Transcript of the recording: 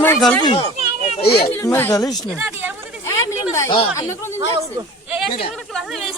ঢালবি? ঢালিস না।